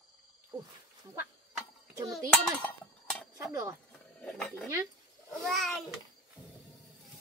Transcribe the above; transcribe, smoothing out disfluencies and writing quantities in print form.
Ui, nóng quá. Chờ một tí con ơi. Sắp được rồi. Chờ một tí nhá.